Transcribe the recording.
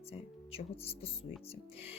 Чого це стосується.